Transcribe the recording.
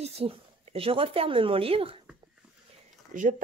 Ici, je referme mon livre. Je